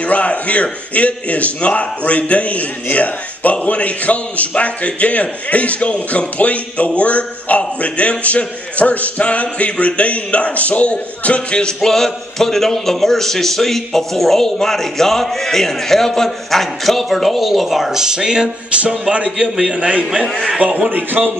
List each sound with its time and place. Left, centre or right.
0.0 s a man's voice: left
11.6 s a man's voice: centre
18.0 s music: centre
19.1 s a man's voice: centre; by 21.3 s right